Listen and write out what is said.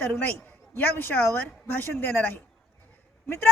तरुणाई या विषयावर भाषण देणार आहे. मित्रांनो.